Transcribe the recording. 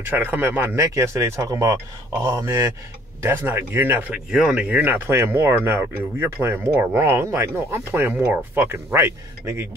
Trying to come at my neck yesterday talking about, oh man, that's not, you're not playing more now. You're playing more wrong. I'm like, no, I'm playing more fucking right, nigga.